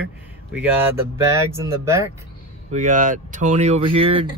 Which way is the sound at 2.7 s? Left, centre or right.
Right.